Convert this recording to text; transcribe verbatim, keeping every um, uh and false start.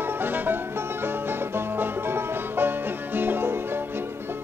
(no speech)